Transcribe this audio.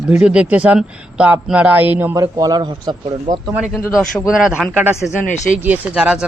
Video দেখতে চান তো আপনারা এই নম্বরে কল আর হোয়াটসঅ্যাপ করুন। বর্তমানে কিন্তু দর্শক বন্ধুরা ধান কাটা সিজন এসেই গিয়েছে। যারা যারা।